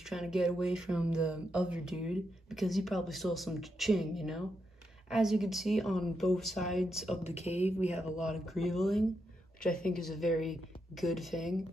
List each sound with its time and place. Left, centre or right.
0.1 s speech: centre
7.2 s speech: left
8.0 s a woman's voice: centre